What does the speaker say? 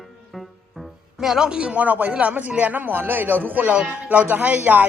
แม่ลองถือหมอนออกไปที่หลังมันสิแลนน้ำหมอนเลยเดี๋ยวทุกคนเราจะให้ยาย